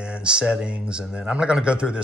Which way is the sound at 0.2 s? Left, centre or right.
Centre.